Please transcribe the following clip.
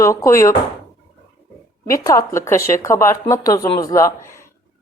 Koyup bir tatlı kaşığı kabartma tozumuzla.